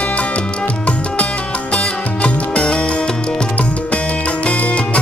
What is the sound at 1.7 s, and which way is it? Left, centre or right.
Music, centre.